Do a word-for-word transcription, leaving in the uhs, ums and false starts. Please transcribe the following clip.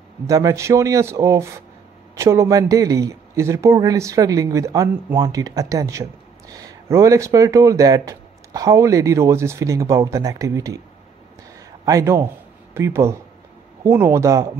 The Marchioness of Cholmondeley is reportedly struggling with unwanted attention. Royal expert told that how Lady Rose is feeling about the negativity. I know people who know the